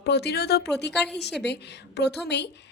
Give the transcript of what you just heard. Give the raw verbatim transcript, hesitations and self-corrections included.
প্রতিরোধ ও প্রতিকার হিসেবে প্রথমেই।